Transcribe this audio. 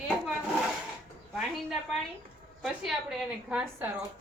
બેહવાનું, વાહિંદા પાણી, પછી આપણે એને ઘાસ સારો.